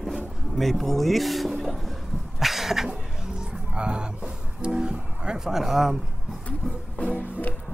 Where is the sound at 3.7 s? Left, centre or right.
Centre.